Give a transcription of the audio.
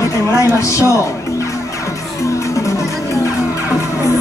げてもらいましょう。